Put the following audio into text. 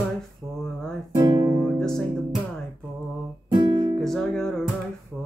Rifle, rifle, this ain't the Bible, 'cause I got a rifle.